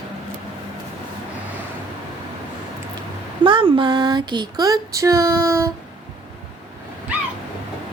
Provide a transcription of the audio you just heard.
মাম্মা কি করছো?